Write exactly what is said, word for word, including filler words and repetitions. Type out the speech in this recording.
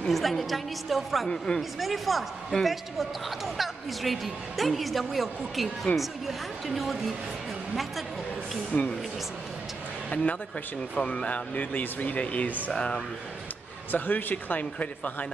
It's like the Chinese stir fry. It's very fast. The vegetable ta, ta, ta, is ready. That is the way of cooking. So you have to know the, the method of cooking. That is important. Another question from um, Noodly's reader is, um, so who should claim credit for Hainan?